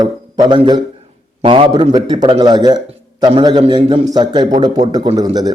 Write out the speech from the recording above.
படங்கள் மாபெரும் வெற்றி படங்களாக தமிழகம் எங்கும் சக்கை போட்டு போட்டுக் கொண்டிருந்தது.